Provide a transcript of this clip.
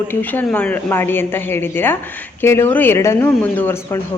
Tuition ಮಾಡಿ ಅಂತ ಹೇಳಿದ್ದೀರಾ. ಕೆಲವರು ಎರಡನ್ನೂ ಮುಂದುವರ್ಸ್ಕೊಂಡು.